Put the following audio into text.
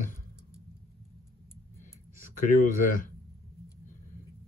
Screw the